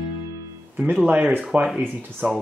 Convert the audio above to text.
The middle layer is quite easy to solve.